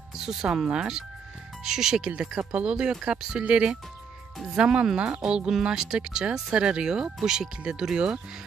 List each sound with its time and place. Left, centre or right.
0.2 s speech: centre
2.5 s speech: right